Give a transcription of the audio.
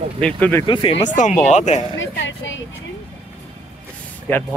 बिल्कुल बिल्कुल, फेमस तो हम बहुत हैं यार।